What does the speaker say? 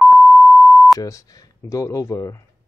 Just go over.